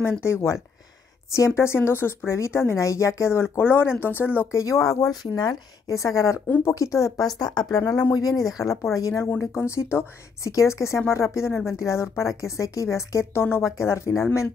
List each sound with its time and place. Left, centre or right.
0.2 s speech: left
4.6 s speech: left
5.2 s speech: left
5.9 s speech: left
7.3 s speech: left
7.8 s speech: left
9.4 s speech: left